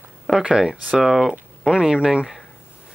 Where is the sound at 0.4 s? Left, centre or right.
Centre.